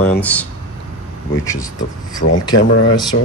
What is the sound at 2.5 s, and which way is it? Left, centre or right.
Speech, left.